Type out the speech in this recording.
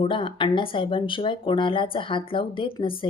घोडा अण्णासाहेबांशिवाय कोणालाच हात लावू देत नसे.